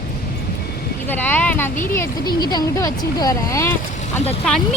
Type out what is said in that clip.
இவரை நான் வீடியோ எடுத்துட்டு இங்கிட்ட அங்கிட்டு வச்சுக்கிட்டு வரேன். அந்த தண்ணி.